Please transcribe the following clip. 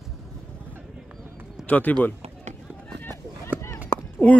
चौथी बॉल।